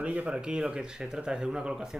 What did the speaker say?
Para aquí lo que se trata es de una colocación.